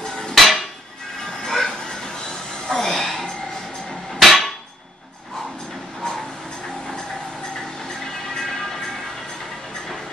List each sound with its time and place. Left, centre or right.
0.1 s hammer: centre
0.4 s hammer: centre
1.5 s music: centre
1.9 s a sound: left
2.9 s a sound: centre
4.1 s hammer: centre
8.4 s vehicle: centre